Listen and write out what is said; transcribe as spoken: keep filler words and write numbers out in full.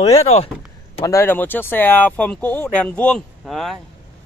Mới hết rồi. Còn đây là một chiếc xe form cũ đèn vuông. Đấy.